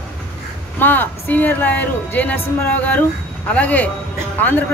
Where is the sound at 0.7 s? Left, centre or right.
Left.